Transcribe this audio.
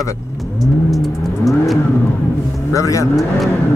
Rev it. Rev it again.